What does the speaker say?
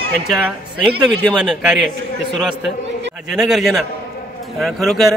यांच्या संयुक्त विद्यमानं कार्य ते सुरू असतं. जनगर्जना खरोखर.